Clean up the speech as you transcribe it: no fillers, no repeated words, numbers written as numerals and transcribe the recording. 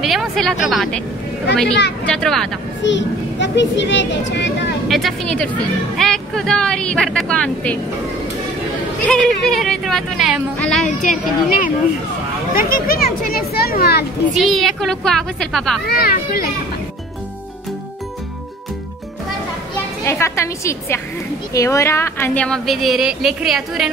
Vediamo se la trovate. Come lì, già trovata. Sì, da qui si vede, c'è Dory. È già finito il film. Ecco Dory, guarda quante. È vero, hai trovato Nemo. Alla ricerca di Nemo. Perché qui non ce ne sono altri. Sì, eccolo qua, questo è il papà. Ah, quello è il papà. Hai fatto amicizia. E ora andiamo a vedere le creature.